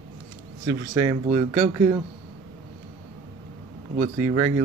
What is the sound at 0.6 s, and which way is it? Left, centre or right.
Speech, centre.